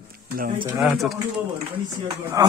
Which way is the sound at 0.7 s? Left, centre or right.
Centre.